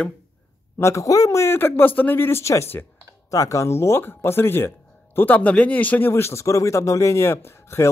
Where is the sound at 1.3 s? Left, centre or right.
Left.